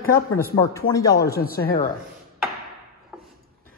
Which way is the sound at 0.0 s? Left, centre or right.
Left.